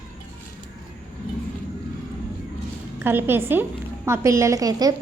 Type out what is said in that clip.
కలిపేసి మా పిల్లలకైతే.